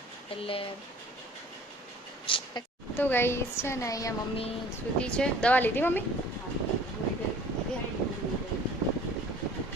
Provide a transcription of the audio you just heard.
એટલે તો ગાઈસ, છે ને અહીંયા મમ્મી સૂતી છે. દવા લીધી મમ્મી? લીધી?